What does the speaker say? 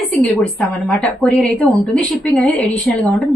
Single కూడా ఇస్తాం అనమాట. కొరియర్ అయితే ఉంటుంది, షిప్పింగ్ అనేది అడిషనల్ గా ఉంటుంది.